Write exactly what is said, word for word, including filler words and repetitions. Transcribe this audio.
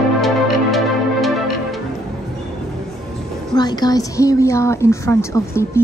Right guys, here we are in front of the